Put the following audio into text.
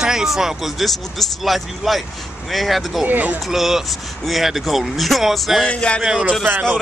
Came from, cause this is the life you like. We ain't had to go to no clubs. We ain't had to go, you know what I'm saying? We ain't got to go to the store.